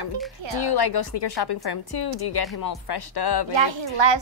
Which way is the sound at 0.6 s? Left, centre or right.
Left.